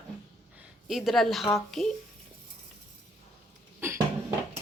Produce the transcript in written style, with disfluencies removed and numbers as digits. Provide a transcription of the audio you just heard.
ಇದರಲ್ಲಿ ಹಾಕಿ.